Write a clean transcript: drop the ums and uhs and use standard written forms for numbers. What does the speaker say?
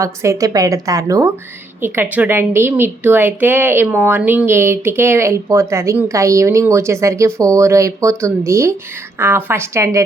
అయితే పెడతాను. ఇక్కడ చూడండి, మిట్టు అయితే మార్నింగ్ 8కే వెళ్ళిపోతుంది. ఇంకా ఈవినింగ్ వచ్చేసరికి 4 అయిపోతుంది. First standard.